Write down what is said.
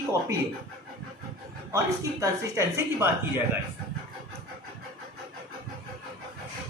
Copy है। और इसकी कंसिस्टेंसी की बात की जाए गाइस,